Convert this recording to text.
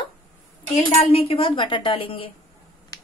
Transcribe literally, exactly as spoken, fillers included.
तेल डालने के बाद बटर डालेंगे।